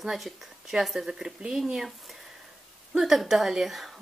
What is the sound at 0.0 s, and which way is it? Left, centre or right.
Speech, centre.